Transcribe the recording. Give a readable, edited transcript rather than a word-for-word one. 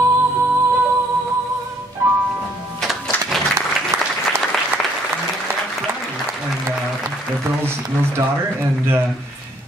And Bill's daughter, and.